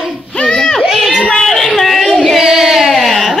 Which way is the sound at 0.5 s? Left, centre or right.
Centre.